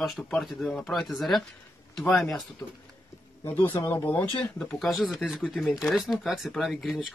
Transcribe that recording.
Вашето парти да направите заря, това е мястото. Надул съм едно балонче да покажа за тези, които им е интересно, как се прави гризничка.